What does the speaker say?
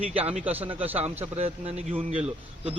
ठीक आहे, आम्ही कसं ना कसं आमच्या प्रयत्नाने घेऊन गेलो तर.